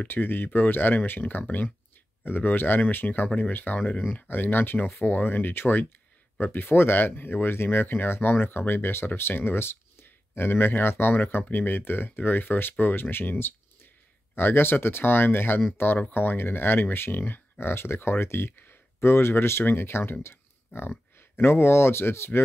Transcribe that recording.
To the Burroughs Adding Machine Company. The Burroughs Adding Machine Company was founded in, I think, 1904 in Detroit, but before that, it was the American Arithmometer Company based out of St. Louis, and the American Arithmometer Company made the very first Burroughs machines. I guess at the time they hadn't thought of calling it an adding machine, so they called it the Burroughs Registering Accountant. And overall, it's